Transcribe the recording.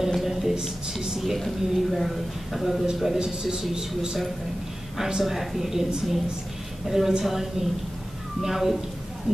To Memphis to see a community rally about those brothers and sisters who were suffering. I'm so happy I didn't sneeze. And they were telling me, now.